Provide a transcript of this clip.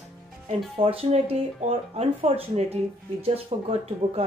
And fortunately or unfortunately, we just forgot to book our